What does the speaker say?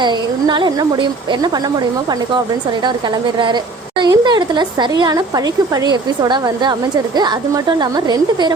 உன்னால என்ன முடியும், என்ன பண்ண முடியுமோ பண்ணிக்கோ அப்படின்னு சொல்லிட்டு அவர் கிளம்பிடுறாரு. இந்த இடத்துல சரியான பழிக்கு பழி எபிசோடா வந்து அமைஞ்சிருக்கு. அது மட்டும் இல்லாம ரெண்டு பேரும்.